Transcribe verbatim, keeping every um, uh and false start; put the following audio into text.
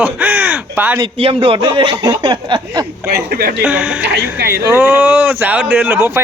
ปลานี่เตรียมโดดได้เลย ไปแบบนี้ก่อนไกลอยู่ไกล โอ้สาวเดินระบบไฟ